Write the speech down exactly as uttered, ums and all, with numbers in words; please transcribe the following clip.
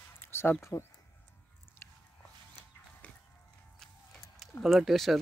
சாப்பிட்ருவோம். நல்லா டேஸ்ட்டாக இருக்கும்.